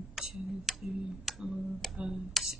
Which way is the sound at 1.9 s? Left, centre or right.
Centre.